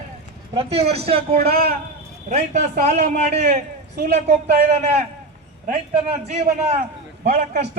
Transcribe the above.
ಪ್ರತಿ ವರ್ಷ ಕೂಡ ರೈತ ಸಾಲ ಮಾಡಿ ಸೂಲಕ್ಕೆ ಹೋಗ್ತಾ ಇದ್ದಾನೆ. ರೈತನ ಜೀವನ ಬಹಳ ಕಷ್ಟ.